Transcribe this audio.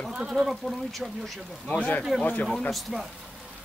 Ako treba, ponovit ću vam još jednom. Može, hoćemo Najprije na onu stvar.